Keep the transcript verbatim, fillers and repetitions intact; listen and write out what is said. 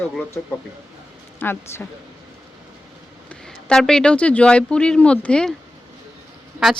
ওগুলো হচ্ছে কপি। আচ্ছা, তারপরে এটা হচ্ছে জয়পুরীর মধ্যে। আচ্ছা।